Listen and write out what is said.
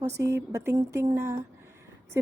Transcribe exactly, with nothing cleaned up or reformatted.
Si Batingting na. Si.